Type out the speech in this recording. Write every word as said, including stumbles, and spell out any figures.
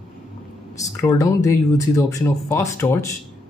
Scroll down, there you will see the option of fast torch.